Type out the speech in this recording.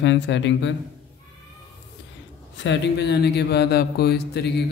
Friends setting पर। Setting पर जाने के बाद आपको इस तरीके।